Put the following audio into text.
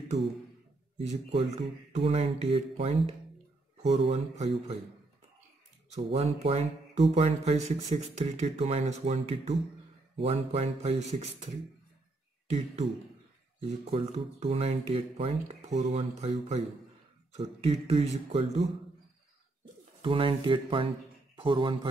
2 is equal to 298.4155. So 1.2.5663 T2 minus 1 T2, 1.563 T2 is equal to 298.4155. So T2 is equal to 298.415.